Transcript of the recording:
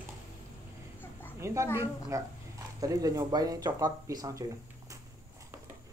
Ini tadi enggak. Tadi udah nyobain ini coklat pisang cuy.